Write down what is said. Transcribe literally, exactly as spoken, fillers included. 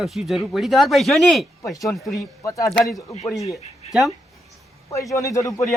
શું જરૂર પડી તમારે પૈસાની? પૈસાની થોડી પચાસ હજારની જરૂર પડી છે. ચમ? પૈસાની જરૂર પડી.